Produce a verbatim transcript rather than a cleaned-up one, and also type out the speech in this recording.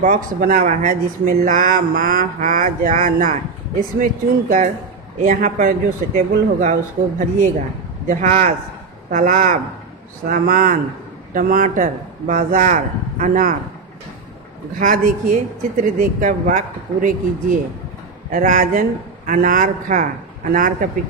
Box बना हुआ है जिसमें ला, मा, हा, जा, ना, इसमें चुन कर यहाँ पर जो सुटेबल होगा उसको भरिएगा। जहाज़, तालाब, सामान, टमाटर, बाजार, अनार। घा देखिए, चित्र देखकर वाक्य पूरे कीजिए। राजन अनार खा, अनार का।